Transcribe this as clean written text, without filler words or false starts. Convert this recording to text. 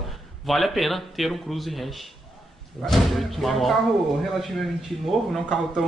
Vale a pena ter um Cruze Hash. É um carro relativamente novo, não é um carro tão